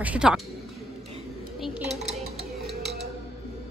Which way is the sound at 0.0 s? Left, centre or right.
Centre.